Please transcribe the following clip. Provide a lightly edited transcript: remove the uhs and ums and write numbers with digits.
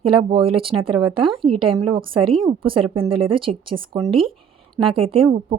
ఇలా బాయిల్ వచ్చిన తర్వాత ఈ టైంలో ఒకసారి ఉప్పు సరిపోయిందో లేదో చెక్ చేసుకోండి. నాకైతే ఉప్పు